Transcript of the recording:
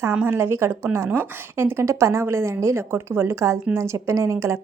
సామాన్లు అవి కడుక్కున్నాను. ఎందుకంటే పని అవ్వలేదండి, లక్కోడికి ఒళ్ళు కాలుతుందని చెప్పి నేను ఇంకా.